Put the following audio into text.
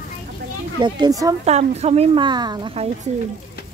อยากกินส้มตำเขาไม่มานะคะ FC.